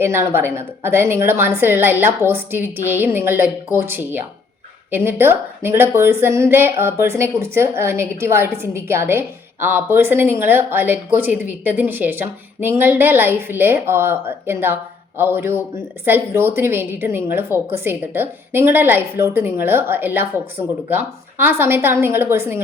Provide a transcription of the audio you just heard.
എന്നാണ് പറയുന്നത്. അതായത് നിങ്ങളുടെ മനസ്സിലുള്ള എല്ലാ പോസിറ്റിവിറ്റിയെയും നിങ്ങൾ let go ചെയ്യുക. എന്നിട്ട് നിങ്ങളുടെ പേഴ്സണെ കുറിച്ച് നെഗറ്റീവായിട്ട് ചിന്തിക്കാതെ പേഴ്സണെ നിങ്ങൾ let go ചെയ്ത് വിട്ടതിന് ശേഷം നിങ്ങളുടെ ലൈഫിലെ എന്താ ഒരു സെൽഫ് ഗ്രോത്തിന് വേണ്ടിയിട്ട് നിങ്ങൾ ഫോക്കസ് ചെയ്തിട്ട് നിങ്ങളുടെ ലൈഫിലോട്ട് നിങ്ങൾ എല്ലാ ഫോക്കസും കൊടുക്കുക. ആ സമയത്താണ് നിങ്ങളുടെ പേഴ്സൺ.